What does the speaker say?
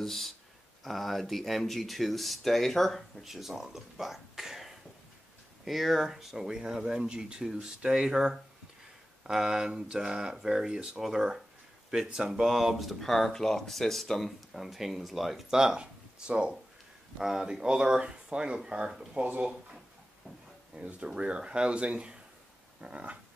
The MG2 stator, which is on the back here. So we have MG2 stator and various other bits and bobs, the park lock system and things like that. So the other final part of the puzzle is the rear housing.